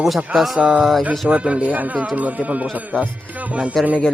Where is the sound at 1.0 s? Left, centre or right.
Right.